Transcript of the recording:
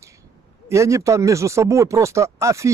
И они там между собой просто